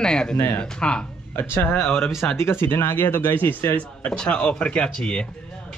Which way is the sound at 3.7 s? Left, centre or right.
Left.